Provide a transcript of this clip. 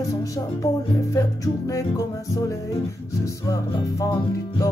Son chapeau, les faire tourner comme un soleil. Ce soir, la femme du.